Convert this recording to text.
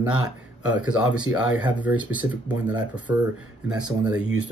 Not, because obviously I have a very specific one that I prefer, and that's the one that I use.